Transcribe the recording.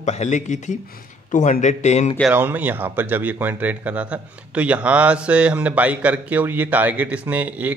पहले की थी 210 के अराउंड में, यहाँ पर जब ये कॉइन ट्रेड कर रहा था तो यहाँ से हमने बाई करके और ये टारगेट इसने